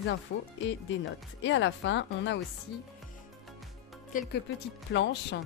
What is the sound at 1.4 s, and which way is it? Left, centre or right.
Speech, left.